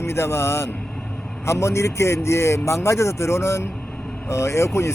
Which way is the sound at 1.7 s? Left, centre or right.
Left.